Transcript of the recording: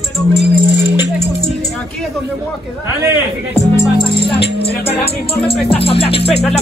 Pero me muy lejos y aquí es donde voy a quedar. Dale. Así que tú me vas a quitar, pero que ahora mismo me empezás a hablar. Pero la